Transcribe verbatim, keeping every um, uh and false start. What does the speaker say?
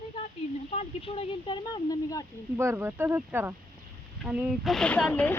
गाठीन पालखी पुढे गेली तरी मागणं मी गाठीन. बरं बरं, तसंच करा. आणि कसं चाललंय?